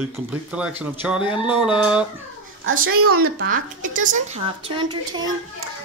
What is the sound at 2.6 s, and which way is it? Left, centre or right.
A woman's voice, right.